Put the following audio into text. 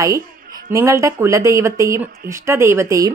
നിങ്ങളുടെ കുലദൈവത്തെയും ഇഷ്ടദൈവത്തെയും.